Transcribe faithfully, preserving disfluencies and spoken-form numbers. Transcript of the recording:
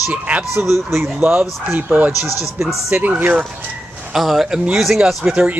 She absolutely loves people, and she's just been sitting here uh, amusing us with her.